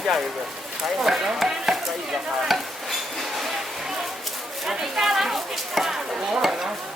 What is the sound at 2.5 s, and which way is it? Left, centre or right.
Stir, centre.